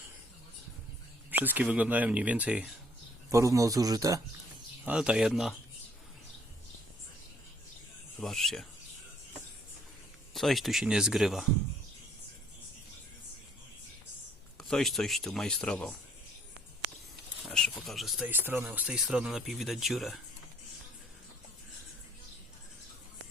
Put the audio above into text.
Wszystkie wyglądają mniej więcej porówno zużyte, ale ta jedna, zobaczcie, coś tu się nie zgrywa. Ktoś coś tu majstrował. Jeszcze pokażę z tej strony, bo z tej strony lepiej widać dziurę.